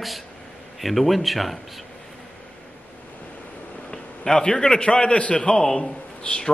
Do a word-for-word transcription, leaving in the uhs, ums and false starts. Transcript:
Into wind chimes. Now, if you're gonna try this at home,